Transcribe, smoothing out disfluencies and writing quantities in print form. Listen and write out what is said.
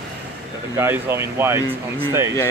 The guys all in white on stage.